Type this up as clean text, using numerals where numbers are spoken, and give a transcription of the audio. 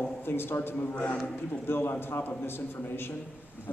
Things start to move around, and people build on top of misinformation.